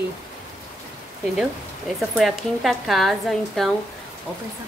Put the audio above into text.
Entendeu? Essa foi a quinta casa, então... Ó, essa.